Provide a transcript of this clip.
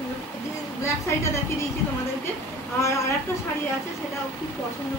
যে ব্ল্যাক শাড়িটা দেখিয়ে দিয়েছি তোমাদেরকে। আর আরেকটা শাড়ি আছে, সেটাও খুব পছন্দ।